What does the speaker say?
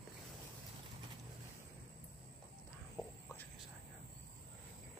Tanggung guys kisahnya.